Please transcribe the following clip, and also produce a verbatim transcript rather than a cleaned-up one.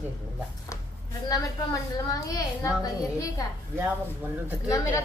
ना मेरे पर मंडल मांगे ना करिए, ठीक है? ना मेरा।